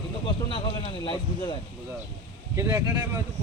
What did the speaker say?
কিন্তু কষ্ট না করলে না লাইফ বোঝা যায় না। বোঝা যায় না। কিন্তু একটা টাইমে হয়তো।